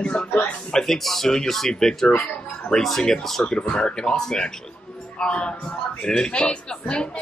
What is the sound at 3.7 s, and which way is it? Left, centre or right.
A man's voice, left.